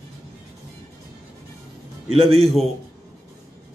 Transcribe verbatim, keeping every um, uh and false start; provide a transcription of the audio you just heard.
Y le dijo: